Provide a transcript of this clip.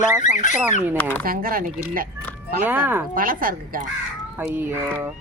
சங்கரா மீன். சங்கரா அன்னைக்கு இல்லை. ஏன்? பழசா இருக்குக்கா. ஐயோ.